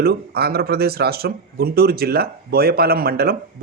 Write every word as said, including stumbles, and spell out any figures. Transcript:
ఆంధ్రప్రదేశ్ రాష్ట్రం గుంటూరు జిల్లా బోయపాలెం మండలం.